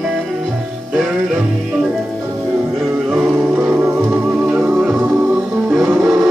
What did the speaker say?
Do-dum, do-do-do.